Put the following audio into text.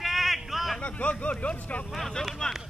Go, go, go, don't stop. Good one.